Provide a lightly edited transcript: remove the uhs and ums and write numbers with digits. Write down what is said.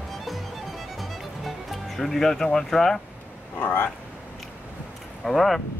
Sure you guys don't want to try? All right. All right.